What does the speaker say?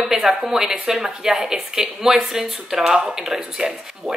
Empezar como en esto del maquillaje es que muestren su trabajo en redes sociales. Bueno,